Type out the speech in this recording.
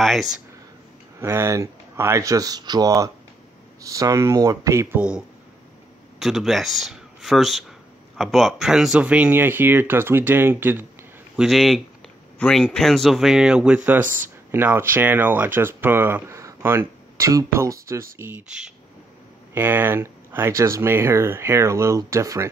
Guys, and I just draw some more people to the best. First, I brought Pennsylvania here because we didn't bring Pennsylvania with us in our channel. I just put on two posters each, and I just made her hair a little different.